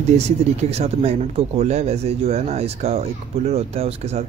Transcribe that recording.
देसी तरीके के साथ मैग्नेट को खोला है। वैसे जो है ना इसका एक पुलर होता है, उसके साथ।